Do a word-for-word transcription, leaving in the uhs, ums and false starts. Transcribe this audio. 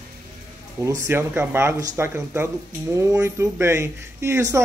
O Luciano Camargo está cantando muito bem. E isso.